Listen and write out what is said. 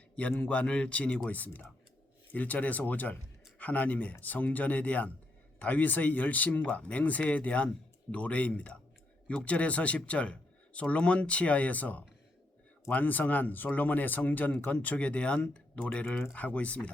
연관을 지니고 있습니다. 1절에서 5절 하나님의 성전에 대한 다윗의 열심과 맹세에 대한 노래입니다. 6절에서 10절 솔로몬 치하에서 완성한 솔로몬의 성전 건축에 대한 노래를 하고 있습니다.